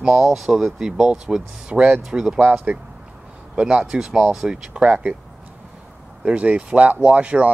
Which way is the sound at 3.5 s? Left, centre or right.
Right.